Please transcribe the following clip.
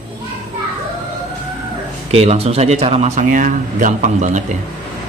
Oke, langsung saja cara masangnya gampang banget ya.